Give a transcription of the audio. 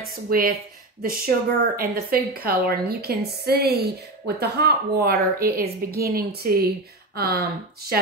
With the sugar and the food coloring, you can see with the hot water, it is beginning to show.